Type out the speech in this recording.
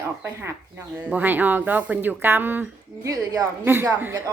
ออกไปหับพี่น้องเอ้ย บ่ให้ออกดอกเพิ่นอยู่กำ ยื้อยองยื้อยองอยากอ